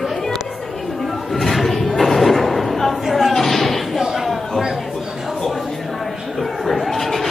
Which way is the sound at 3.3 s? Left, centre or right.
Centre.